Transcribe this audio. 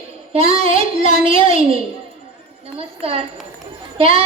ह्या आहेत लांडगे वहिनी. नमस्कार. ह्या.